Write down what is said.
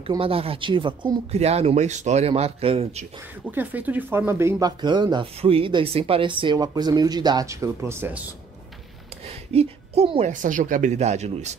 Uma narrativa, como criar uma história marcante, o que é feito de forma bem bacana, fluida e sem parecer uma coisa meio didática no processo. E como é essa jogabilidade, Luiz?